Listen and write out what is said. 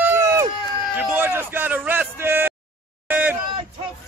Your boy just got arrested.